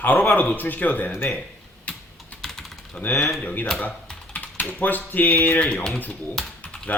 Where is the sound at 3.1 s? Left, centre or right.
Centre.